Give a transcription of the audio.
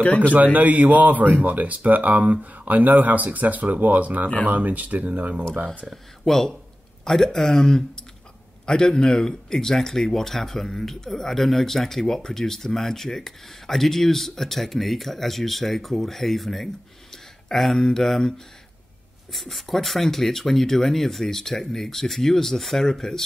Because I know you are very modest, but I know how successful it was, and I'm interested in knowing more about it. Well, I don't know exactly what happened. I don't know exactly what produced the magic. I did use a technique, as you say, called havening. And quite frankly, it's when you do any of these techniques, if you as the therapist